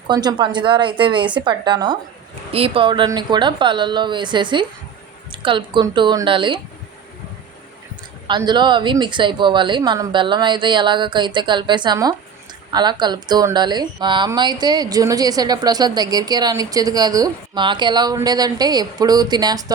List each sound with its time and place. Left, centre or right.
0.1 s speech: centre
8.3 s speech: centre